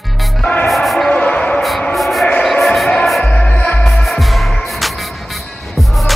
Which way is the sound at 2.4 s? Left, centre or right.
Centre.